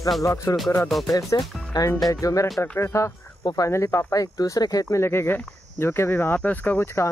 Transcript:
अपना ब्लॉग शुरू कर रहा दोपहर से। एंड जो मेरा ट्रैक्टर था वो फाइनली पापा एक दूसरे खेत में लेके गए, जो कि अभी वहाँ पे उसका कुछ काम।